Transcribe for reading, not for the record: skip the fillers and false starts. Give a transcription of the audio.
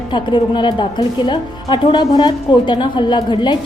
ठाकरे रुग्णालयात दाखल केलं. आठवडाभरात कोयत्यानं हल्ला घडल्याची.